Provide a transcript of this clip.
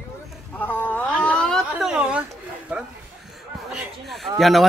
Ya no va.